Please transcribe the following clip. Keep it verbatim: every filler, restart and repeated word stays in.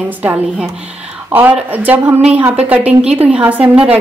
डाली हैं। और जब हमने यहाँ पे कटिंग की तो यहाँ से हमने।